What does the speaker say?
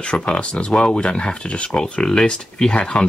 For a person as well, we don't have to just scroll through the list. If you had hundreds